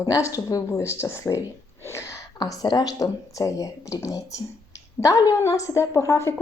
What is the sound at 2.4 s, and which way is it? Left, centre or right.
A woman's voice, left.